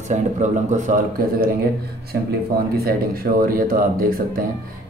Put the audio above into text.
Send problem को solve कैसे करेंगे, सिंपली फ़ोन की सेटिंग शो हो रही है तो आप देख सकते हैं।